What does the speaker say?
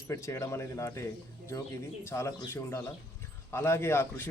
చేయడం అనేది not a joke. ఇది చాలా కృషి ఉండాలా. అలాగే ఆ కృషి.